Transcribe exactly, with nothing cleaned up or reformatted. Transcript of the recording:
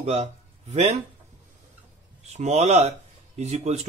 होगा when small r is equals to.